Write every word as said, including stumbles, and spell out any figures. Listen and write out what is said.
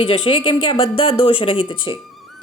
જશે, કેમ કે આ બધા દોષ રહિત છે.